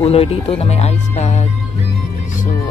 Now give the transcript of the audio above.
Cooler dito na may ice bag. So,